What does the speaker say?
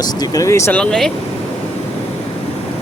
Di ko isa lang eh.